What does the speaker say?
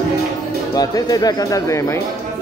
Tô até vocês verem a Zema, hein?